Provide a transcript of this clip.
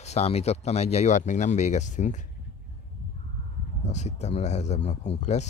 Számítottam egyen, jó, hát még nem végeztünk. Azt hittem, nehezebb napunk lesz.